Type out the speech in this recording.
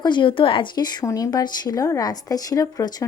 যেহেতু আজকে শনিবার ছিল, রাস্তায় ছিল প্রচণ্ড।